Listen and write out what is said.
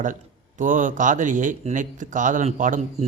பாடல். காதலியை நினைத்து காதலன் பாடும்.